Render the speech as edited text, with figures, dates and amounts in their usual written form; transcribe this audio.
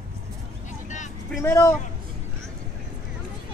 Primero.